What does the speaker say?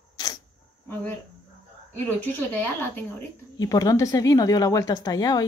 A ver. Y los chuchos de allá laten ahorita. ¿Y por dónde se vino? ¿Dio la vuelta hasta allá?